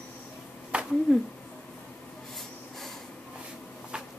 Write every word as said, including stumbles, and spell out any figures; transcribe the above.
Mm.